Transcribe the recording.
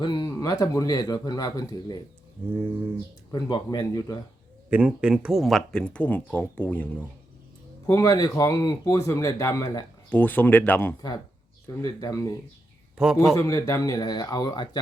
พิ่นมาทำบุญเลขเพิ่นว่าเพิ่นถือเลข อืม เพิ่นบอกแม่นอยู่ตัว เป็นภูมิวัดเป็นภูมิของปู่หยังเนาะ ผมว่าในของปู่สมเด็จดำนั่นแหละ ปู่สมเด็จดำ ครับ สมเด็จดำนี่ เพราะ ปู่สมเด็จดำนี่แหละเอาอาจ